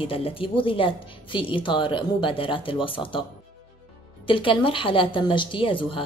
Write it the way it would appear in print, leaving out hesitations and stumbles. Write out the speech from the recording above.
التي بذلت في إطار مبادرات الوساطة. تلك المرحلة تم اجتيازها.